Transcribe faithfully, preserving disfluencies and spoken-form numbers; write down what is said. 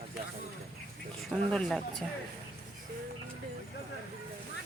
সুন্দর লাগছে।